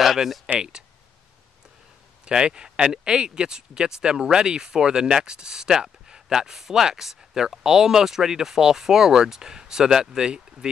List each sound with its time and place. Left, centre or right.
0.0 s a sound: centre
0.6 s speech: centre
2.2 s speech: centre